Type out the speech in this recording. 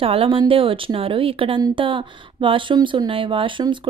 చాలా మందే వచ్చినారు. ఇక్కడంతా వాష్రూమ్స్ ఉన్నాయి. వాష్రూమ్స్.